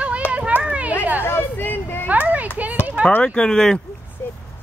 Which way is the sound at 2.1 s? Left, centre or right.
Right.